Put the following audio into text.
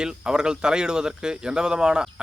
அவர்கள் தலையிடுவதற்கு எந்தவிதமான